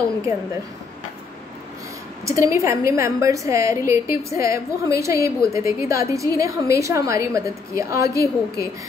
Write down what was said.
उनके अंदर। जितने भी फैमिली मेम्बर्स हैं, रिलेटिव्स हैं, वो हमेशा यही बोलते थे कि दादी जी ने हमेशा हमारी मदद की है आगे होके।